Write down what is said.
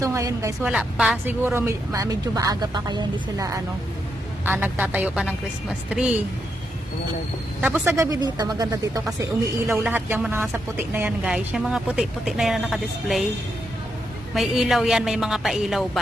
So ngayon guys, wala pa. Siguro medyo maaga pa kaya hindi sila nagtatayo pa ng Christmas tree. Tapos sa gabi dito, maganda dito kasi umiilaw lahat yung mga sa puti na yan guys. Yung mga puti-puti na yan na naka-display. May ilaw yan, may mga pailaw ba?